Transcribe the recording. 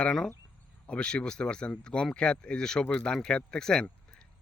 দাঁড়ানো, অবশ্যই বুঝতে পারছেন। গম ক্ষেত, এই যে সবুজ ধান ক্ষেত দেখছেন।